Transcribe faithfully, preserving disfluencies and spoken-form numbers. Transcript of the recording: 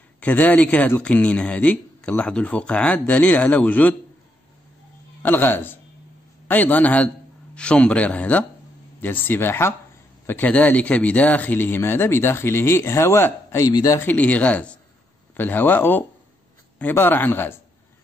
كذلك هذه القنينة هذه كنلاحظوا الفقاعات دليل على وجود الغاز. أيضا هذا ال chambre à air هذا ديال السباحة، فكذلك بداخله ماذا؟ بداخله هواء، أي بداخله غاز، فالهواء عبارة عن غاز.